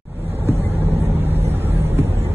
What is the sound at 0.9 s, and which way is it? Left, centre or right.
Vehicle, right.